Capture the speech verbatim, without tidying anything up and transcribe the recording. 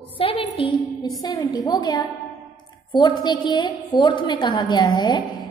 seventy, seventy हो गया। Fourth देखिए, फोर्थ में कहा गया है।